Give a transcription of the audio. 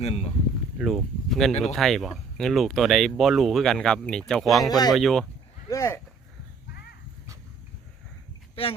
เงินบ่ ลูกเงินอุทัยบ่เงินลูกตัวใดบ่รู้คือกันครับ นี่เจ้าของเพิ่นบ่อยู่ เอ้ย แป้ง